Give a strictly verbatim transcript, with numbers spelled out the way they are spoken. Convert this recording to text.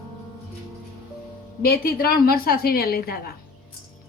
બે થી ત્રણ મરચાં સીણે લીધા હતા.